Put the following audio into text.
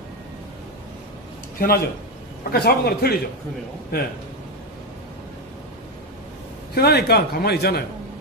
편하죠? 아까 잡은 거랑 틀리죠? 그러네요. 네. 편하니까 가만히 있잖아요.